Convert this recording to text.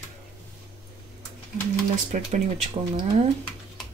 நல்லா ஸ்ப்ரெட் பண்ணி வச்சுக்கோங்க.